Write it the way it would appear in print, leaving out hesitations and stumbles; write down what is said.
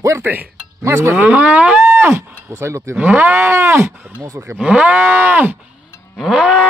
¡Fuerte! ¡Más fuerte! Pues ahí lo tienen. Hermoso ejemplar.